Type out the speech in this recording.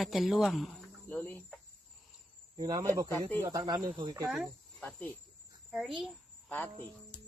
จะล่วง Loli. มีน้ำไหมบอกเคยเอาตักน้ำเนี่ยเขาเคยกิน Pati. Party? Pati.